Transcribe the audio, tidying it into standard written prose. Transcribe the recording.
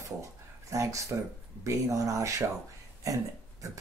Thanks for being on our show. And the